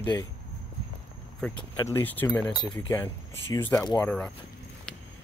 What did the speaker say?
Day for at least 2 minutes if you can. Just use that water up.